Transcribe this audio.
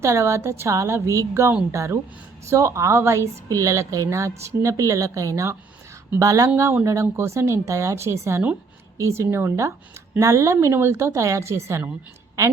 తర్వాత చాలా వీక్గా ఉంటారు. సో ఆ వయసు పిల్లలకైనా చిన్న పిల్లలకైనా బలంగా ఉండడం కోసం నేను తయారు చేశాను ఈ సున్ని ఉండ. నల్ల మినుములతో తయారు చేశాను. అండ్.